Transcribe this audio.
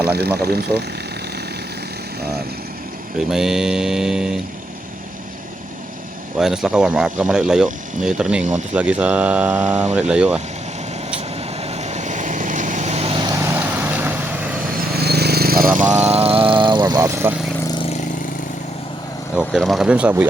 Lanjut mga kabimso. Kay may wala na sila ka warm up ka malayo-layo. May training ontos lagi sa malayo-layo ah. Para ma warm up ta. Okay lang mga kabims, abuy.